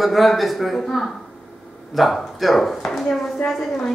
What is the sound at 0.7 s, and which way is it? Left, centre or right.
Speech, centre.